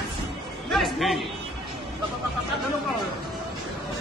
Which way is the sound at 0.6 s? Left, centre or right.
Centre.